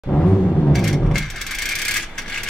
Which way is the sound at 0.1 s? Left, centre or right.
Left.